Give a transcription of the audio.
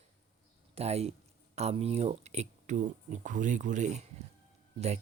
তাই আমিও একটু ঘুরে ঘুরে।